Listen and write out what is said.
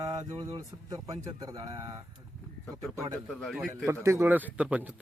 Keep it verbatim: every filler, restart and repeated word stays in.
जवळजवळ सत्तर पंच्याहत्तर जाळ्या सत्तर पंच्याहत्तर जाळी निघते. प्रत्येक जोड्या सत्तर पंच्याहत्तर.